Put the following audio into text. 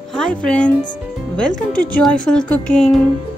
Hi friends, welcome to Joyfull Cooking.